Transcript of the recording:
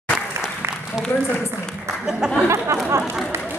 Obrońca piosenek.